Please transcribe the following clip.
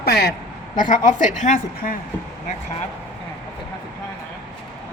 8 นะครับ offset 55 นะครับ offset 55 นะ